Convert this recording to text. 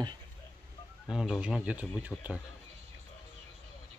Она должна где-то быть вот так.